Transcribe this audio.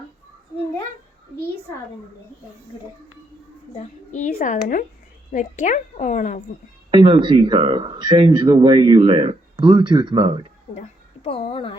ഇതിന്റെ ഈ സാധനമില്ലേ, ദാ ഇവിടെ ഇതാ ഈ സാധനം നോക്കിയാൽ ഓണാവും. Emotico, change the way you live. Bluetooth mode. ഇതാ ഇപ്പോൾ ഓണായി.